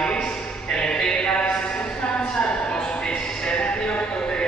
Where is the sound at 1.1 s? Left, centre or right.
Left.